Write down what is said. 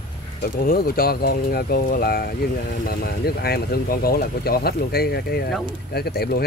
Rồi cô hứa cô cho con cô là mà nếu ai mà thương con cô là cô cho hết luôn cái tiệm luôn.